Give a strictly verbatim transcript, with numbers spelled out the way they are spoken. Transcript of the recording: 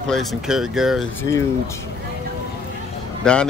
Place in Carigara is huge. Down